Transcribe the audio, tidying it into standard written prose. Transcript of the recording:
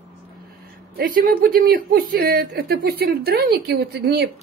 Если мы будем их, пусть, допустим, драники вот не